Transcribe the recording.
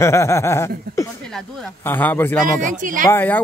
Por si la duda. Ajá, por si la moca. Vaya, ya.